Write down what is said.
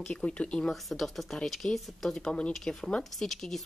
Които имах, са доста старички, са този по-маничкия формат. Всички ги